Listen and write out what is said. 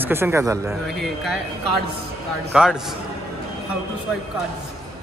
Discussion काय चाललंय? हे काय, cards. Cards. How to swipe cards.